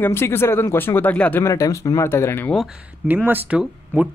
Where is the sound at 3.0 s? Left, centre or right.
Right.